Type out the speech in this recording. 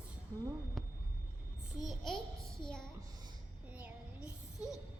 See it here. There's the.